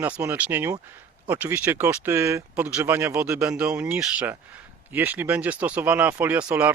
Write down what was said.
Nasłonecznieniu, oczywiście koszty podgrzewania wody będą niższe. Jeśli będzie stosowana folia solarna,